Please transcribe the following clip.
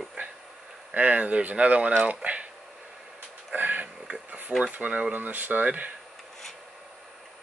And there's another one out. And we'll get the fourth one out on this side.